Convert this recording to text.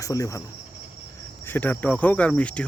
আসলে ভালো, সেটা টক হোক আর মিষ্টি।